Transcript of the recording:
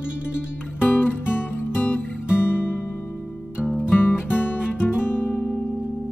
(no speech)